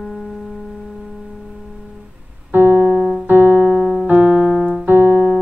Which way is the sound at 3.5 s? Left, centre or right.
Left.